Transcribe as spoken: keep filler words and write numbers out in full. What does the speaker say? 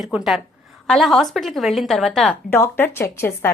చేరుకుంటారు. అలా హాస్పిటల్కి వెళ్ళిన తర్వాత డాక్టర్ చెక్ చేస్తారు.